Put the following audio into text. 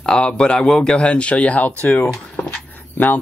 But I will go ahead and show you how to mount